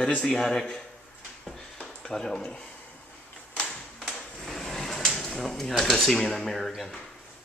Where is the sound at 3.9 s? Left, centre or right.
Centre.